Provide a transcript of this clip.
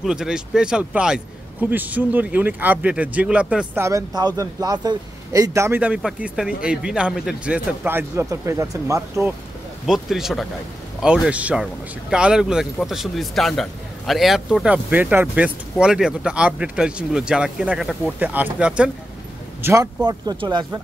যেটা special price, খুবই সুন্দর ইউনিক আপডেটের, যেগুলো আপনার 7000 প্লাসের এই দামি দামি পাকিস্তানি এই বিন আহমেদের ড্রেসের প্রাইসগুলো আপনার পেয়ে যাচ্ছেন মাত্র 3200 টাকায়। ওরে সর্বনাশ, কালারগুলো দেখেন কত সুন্দর স্ট্যান্ডার্ড, আর এতটা better best quality, এতটা আপডেট কালেকশনগুলো যারা কেনাকাটা করতে আসতে যাচ্ছেন ঝটপট করে চলে আসবেন।